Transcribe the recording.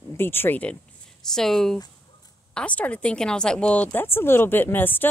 be treated. So I started thinking, I was like, well, that's a little bit messed